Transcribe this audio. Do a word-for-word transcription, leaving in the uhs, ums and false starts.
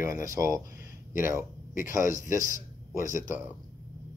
Doing this whole, you know, because this, what is it, the